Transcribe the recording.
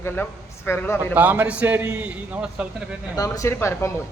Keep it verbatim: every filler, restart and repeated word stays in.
എല്ലാം സ്പെയറുകൾ അവൈലബിൾ. താമരശ്ശേരി, ഈ നമ്മുടെ സ്ഥലത്തിന്റെ പേര്? താമരശ്ശേരി പരപ്പൻപൊയിൽ.